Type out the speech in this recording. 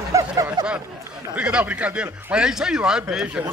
Desgraçado. Não, brincadeira. Mas é isso aí, lá é beijo. É.